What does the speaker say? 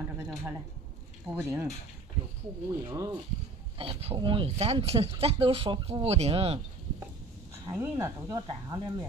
这个叫啥来？补补丁。叫蒲公英。哎呀，蒲公英，咱都说补补丁，穿云了都叫沾上点面。